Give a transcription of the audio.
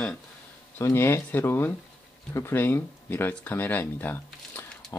소니의 새로운 full frame mirrorless 카메라입니다.